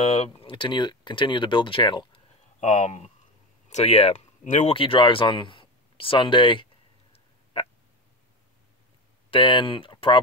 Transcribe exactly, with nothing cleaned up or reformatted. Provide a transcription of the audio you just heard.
Continue, continue to build the channel. Um, so yeah, new Wookiee drives on Sunday. Then probably.